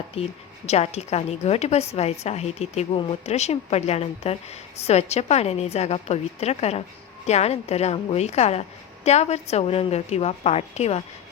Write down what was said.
ज्या ठिकाणी घट बसवायचा आहे तिथे गोमूत्र शिंपडल्यानंतर स्वच्छ पाण्याने जागा पवित्र करा. त्यानंतर रांगोळी काढा, त्यावर चौरंग किंवा पाट ठेवा.